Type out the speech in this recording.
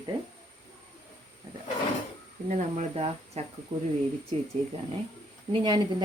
അത് പിന്നെ നമ്മളിതാ ചക്കക്കുരു വേവിച്ച് വെച്ചേക്കാണേ. ഇനി ഞാനിതിന്റെ